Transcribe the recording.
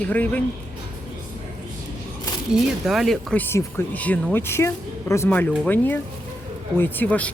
Гривень. І далі кросівки жіночі, розмальовані. Ой, ці важкі.